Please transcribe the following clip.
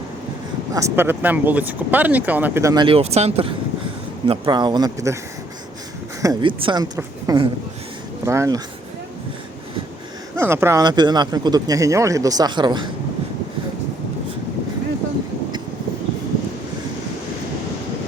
Нас перетнемо вулицю Коперніка, вона піде наліво в центр, направо вона піде від центру. Правильно. Ну, направо вона піде напрямку до княгині Ольги, до Сахарова.